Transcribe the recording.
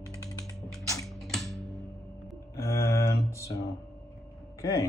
And so, okay.